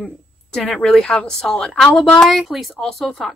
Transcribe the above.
Didn't really have a solid alibi. Police also thought